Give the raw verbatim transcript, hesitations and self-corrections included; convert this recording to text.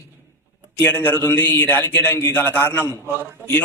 తీయడం జరుగుతుంది. ఈ ర్యాలీ తీయడానికి గల కారణం ఈ.